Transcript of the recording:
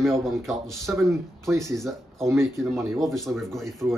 Melbourne Cup. There's 7 places that will make you the money. Obviously, we've got to throw